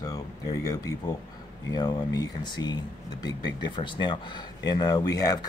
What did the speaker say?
So there you go, people. You know, I mean, you can see the big, big difference now. And we have